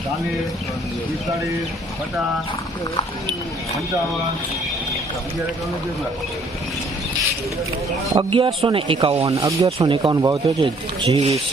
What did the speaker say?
40, 45, 50, 55, 1151 કેટલા? 1151, 1151 ભાવ થયો છે. જી.